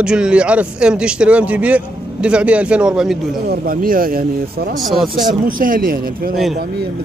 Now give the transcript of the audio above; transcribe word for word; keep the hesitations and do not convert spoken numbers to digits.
الرجل اللي يعرف إمتى يشتري وامتى يبيع دفع بها ألفين وأربعمية دولار. ألفين وأربعمية يعني صراحة السعر مو سهل يعني ألفين وأربعمية.